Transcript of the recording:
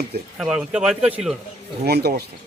হ্যাঁ, বাড়িতে কেউ ছিল না। ঘুমন্ত অবস্থা।